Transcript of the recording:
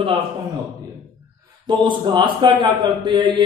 पदार्थों में होती है। तो उस घास का क्या करती है ये?